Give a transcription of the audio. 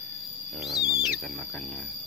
memberikan makannya.